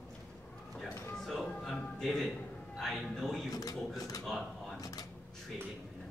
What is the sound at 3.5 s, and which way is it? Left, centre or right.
Speech, left.